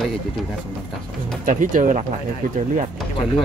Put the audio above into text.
ละเอียดจะอยู่ในสำนวนการสอบสวน แต่ที่เจอหลักๆเนี่ยคือเจอเลือด เจอเลือด